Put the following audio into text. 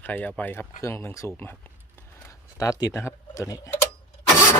ใครเอาไปครับเครื่องหนึ่งสูบนะครับ สตาร์ทติดนะครับตัวนี้